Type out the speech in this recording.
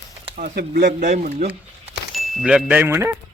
આ છે black diamond જો. બ્લેક ડાયમંડ હે?